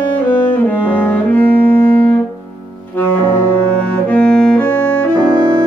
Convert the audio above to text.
(no speech)